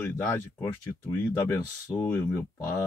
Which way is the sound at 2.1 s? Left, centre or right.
Left.